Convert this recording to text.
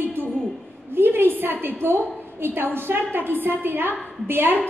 Ditugu, libre izateko eta ausartak izatera behartu.